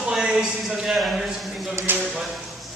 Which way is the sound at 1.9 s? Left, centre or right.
Right.